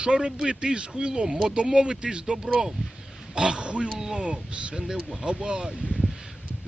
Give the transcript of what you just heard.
Що робити із хуйлом? Мо домовитись добром. А хуйло все не вгаває.